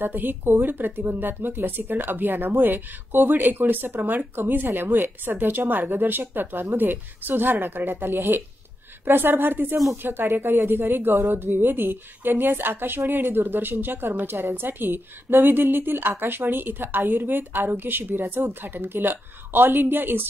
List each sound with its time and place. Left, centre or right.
0.0 s a woman's voice: right